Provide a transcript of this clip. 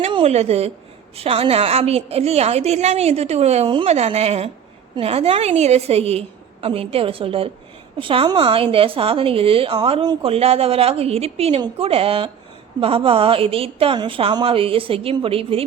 உள்ளது அப்படின்னு இல்லையா? இது எல்லாமே வந்துட்டு உண்மைதானே, அதனால் நீ இதை செய் அப்படின்ட்டு அவர் சொல்கிறார். ஷாமா இந்த சாதனையில் ஆர்வம் கொள்ளாதவராக இருப்பினும் கூட பாபா இதைத்தான் ஷாமாவை செய்யும்படி.